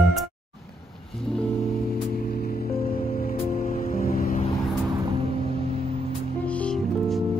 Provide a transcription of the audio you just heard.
よいしょ。